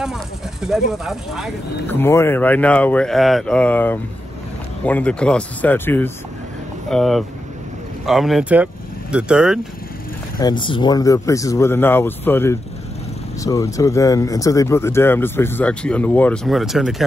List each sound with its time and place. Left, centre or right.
0.0 s speech: centre
10.4 s speech: centre